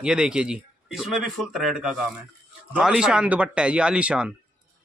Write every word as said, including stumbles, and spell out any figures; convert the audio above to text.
ये देखिए जी, इसमें भी फुल थ्रेड का काम है, आलीशान दुपट्टा है जी, आलीशान।